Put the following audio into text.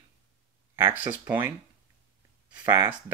Access point, fast.